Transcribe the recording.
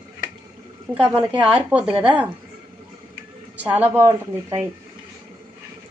ఇంకా మనకి ఆరిపోద్ది కదా, చాలా బాగుంటుంది ఫ్రై.